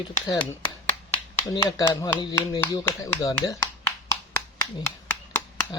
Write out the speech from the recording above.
ทุกท่าน วันนี้อากาศร้อนอีหลี มื้อนี้อยู่กับไทยอุดรเด้อ นี่ หา